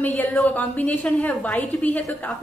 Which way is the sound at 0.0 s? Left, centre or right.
Left.